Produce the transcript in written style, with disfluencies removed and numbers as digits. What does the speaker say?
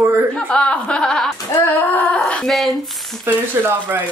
Mints. Finish it off right.